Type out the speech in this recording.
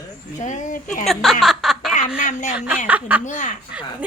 เอ้ยไปอาบน้ำไปอาบน้ำแล้วแม่ขึ้นเมื่อ ค่ะ